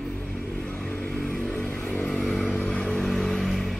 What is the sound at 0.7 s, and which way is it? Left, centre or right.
Vehicle, left.